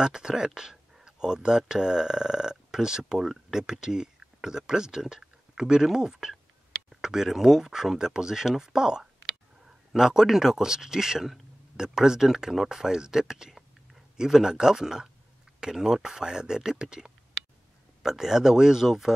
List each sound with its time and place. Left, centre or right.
0.0 s speech: centre